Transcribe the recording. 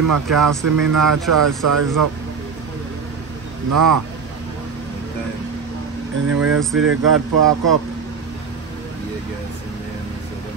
I can't see me now try size up. Nah. Anyway, you see the God park up. Yeah, girl, see me and I say.